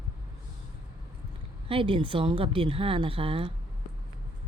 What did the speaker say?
ให้เด่น2กับเด่น5นะคะ